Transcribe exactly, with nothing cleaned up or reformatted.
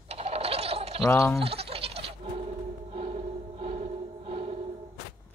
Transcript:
Wrong.